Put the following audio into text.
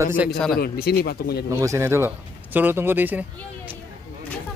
Berarti saya ke sana. Turun. Di sini Pak, tunggunya dulu. Tunggu sini dulu. Suruh tunggu di sini. Iya.